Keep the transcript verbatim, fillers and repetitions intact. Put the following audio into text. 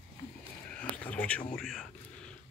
Her taraf çamur ya.